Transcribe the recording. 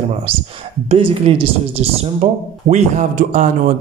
Basically, this is the symbol. We have the anode.